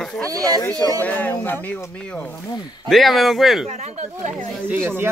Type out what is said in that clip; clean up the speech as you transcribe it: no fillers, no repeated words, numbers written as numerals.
Sí, fue un amigo mío. Dígame, don Will. Sigue.